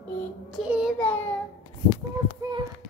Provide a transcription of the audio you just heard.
Incrível!